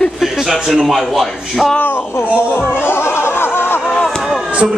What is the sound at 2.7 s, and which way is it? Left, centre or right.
Music, left.